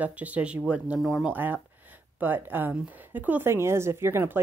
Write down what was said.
Stuff just as you would in the normal app. But the cool thing is, if you're going to play